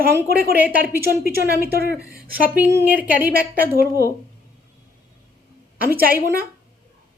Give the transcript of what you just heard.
ঢং করে করে তার পিছন পিছন আমি তোর শপিংয়ের ক্যারি ব্যাগটা ধরবো, আমি চাইবো না।